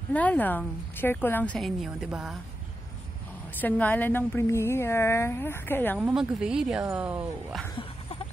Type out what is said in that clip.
Wala lang. Share ko lang sa inyo, 'di ba? Oh, sa ngalan ng premiere, kailangan mo mag-video.